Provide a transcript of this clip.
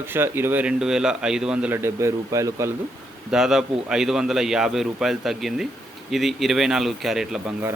1,22,570 రూపాయలు కలదు. దాదాపు 550 రూపాయలు తగ్గింది. ఇది 24 క్యారెట్ల బంగారం.